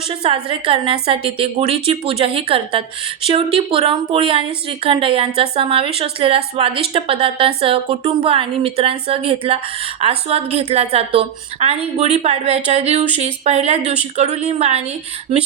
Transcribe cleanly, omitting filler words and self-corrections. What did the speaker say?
साजरे करण्यासाठी ते गुढीची पूजाही करतात. शेवटी पुरणपोळी आणि श्रीखंड यांचा समावेश असलेला स्वादिष्ट पदार्थांसह कुटुंब आणि मित्रांसह आस्वाद घेतला जातो. आणि गुढीपाडव्याच्या दिवशी पहिल्याच दिवशी कडुलिंब आणि.